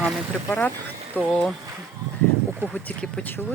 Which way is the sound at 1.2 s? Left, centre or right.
Left.